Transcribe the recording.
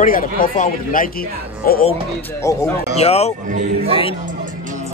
Already got the profile with the Nike. Oh, oh, oh, oh. Yo.